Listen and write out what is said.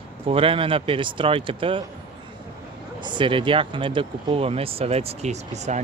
По време на перестройката се редяхме да купуваме съветски списания.